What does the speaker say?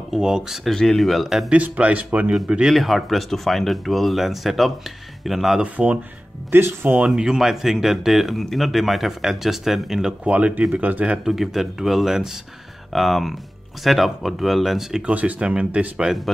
Works really well. At this price point, you'd be really hard pressed to find a dual lens setup in another phone. This phone, you might think that they, you know, they might have adjusted in the quality because they had to give that dual lens setup or dual lens ecosystem in this price. But